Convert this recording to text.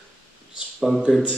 Spoke it.